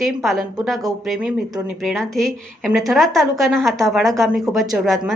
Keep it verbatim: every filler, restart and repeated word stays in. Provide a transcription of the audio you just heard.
Team પાલનપુરના ગૌપ્રેમી મિત્રોની પ્રેરણાથી એમણે થરાદ તાલુકાના હાથાવાડા ગામની ખૂબ જ જરૂરિયાતમંદ.